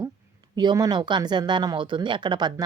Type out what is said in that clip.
వ్యోమనౌక అనుసంధానం అవుతుంది. అక్కడ 14.